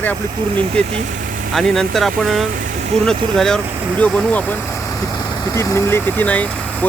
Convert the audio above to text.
आपली तूर निघते ती आणि नंतर आपण पूर्ण तूर झाल्यावर व्हिडिओ बनवू आपण, किती निघली किती नाही.